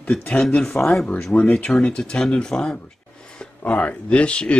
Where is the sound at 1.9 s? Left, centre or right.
Centre.